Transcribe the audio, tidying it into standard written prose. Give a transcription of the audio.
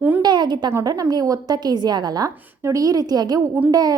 ಉಂಡೆಯಾಗಿ ತಗೊಂಡ್ರೆ ನಮಗೆ ಒತ್ತಕ್ಕೆ ಈಸಿ ಆಗಲ್ಲ. ನೋಡಿ, ಈ ರೀತಿಯಾಗಿ ಉಂಡೆ.